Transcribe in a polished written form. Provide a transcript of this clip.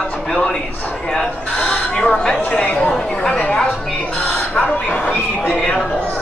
Responsibilities. And you were mentioning, you kind of asked me, how do we feed the animals?